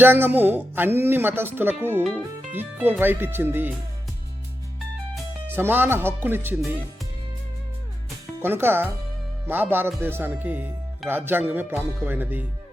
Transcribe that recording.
రాజ్యాంగము అన్ని మతస్థులకు equal right ఇచ్చింది, సమాన హక్కునిచ్చింది. కనుక మా భారతదేశానికి రాజ్యాంగమే ప్రాముఖ్యమైనది.